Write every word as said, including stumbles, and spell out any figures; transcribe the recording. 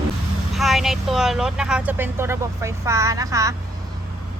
ภายในตัวรถนะคะจะเป็นตัวระบบไฟฟ้านะคะ